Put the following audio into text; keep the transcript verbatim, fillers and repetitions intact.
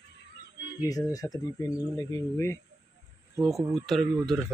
ये सब छतरी पे नहीं लगे हुए, वो कबूतर भी उधर।